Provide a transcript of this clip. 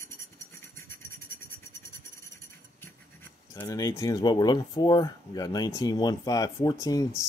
10 and 18 is what we're looking for. We got 19, 1, 5, 14,